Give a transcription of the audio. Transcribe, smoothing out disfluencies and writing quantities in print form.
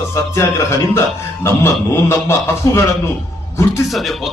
ಸತ್ಯಾಗ್ರಹದಿಂದ ನಮ್ಮನ್ನು, ನಮ್ಮ ಹಕ್ಕುಗಳನ್ನು ಗುರುತಿಸದೆ.